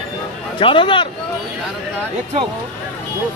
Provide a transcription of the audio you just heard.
4100।